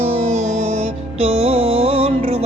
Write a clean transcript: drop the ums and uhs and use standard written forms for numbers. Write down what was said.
தோன்றும்.